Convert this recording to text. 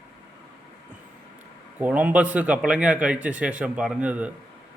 Columbus കപ്പളങ്ങ കഴിച്ച ശേഷം പറഞ്ഞത്,